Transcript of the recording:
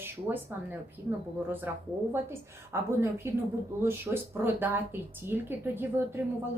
Щось вам необхідно було розраховуватись, або необхідно було щось продати, тільки тоді ви отримували.